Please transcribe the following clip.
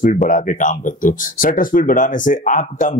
Speed बढ़ा के काम करते हो। शटर स्पीड बढ़ाने से आपका